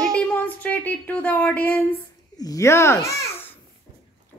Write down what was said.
Demonstrate it to the audience? Yes.